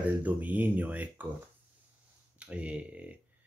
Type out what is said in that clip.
Del dominio, ecco. E